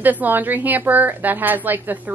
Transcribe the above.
This laundry hamper that has like the